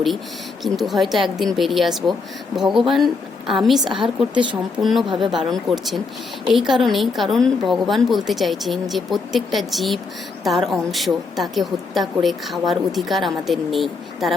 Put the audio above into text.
করি, কিন্তু হয়তো একদিন বেরিয়ে আসবো। ভগবান আমিষ আহার করতে সম্পূর্ণভাবে বারণ করছেন এই কারণেই, কারণ ভগবান বলতে চাইছেন যে প্রত্যেকটা জীব তার অংশ, তাকে হত্যা করে খাওয়ার অধিকার আমাদের নেই। তারা।